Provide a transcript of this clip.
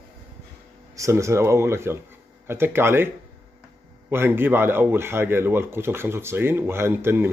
استنى استنى أول أقول لك يلا. هتك عليه وهنجيب على أول حاجة اللي هو ال cotton 95 وهنتني.